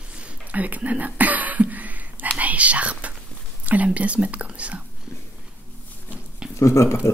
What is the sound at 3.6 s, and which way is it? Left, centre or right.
Speech, right.